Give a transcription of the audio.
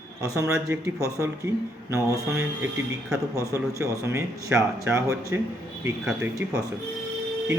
অসম রাজ্যে একটি ফসল কি না অসমের একটি বিখ্যাত ফসল হচ্ছে অসমের চা। চা হচ্ছে বিখ্যাত একটি ফসল। 3।